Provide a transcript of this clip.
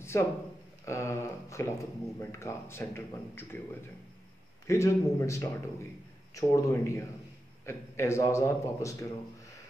सब खिलाफत मूवमेंट का सेंटर बन चुके हुए थे। हिजरत मूवमेंट स्टार्ट हो गई, छोड़ दो इंडिया, एजाज़ात वापस करो।